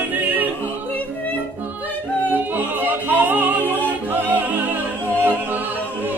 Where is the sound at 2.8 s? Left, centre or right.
Right.